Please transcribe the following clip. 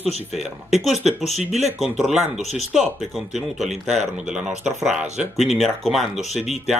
Si ferma. E questo è possibile controllando se stop è contenuto all'interno della nostra frase, quindi mi raccomando, se dite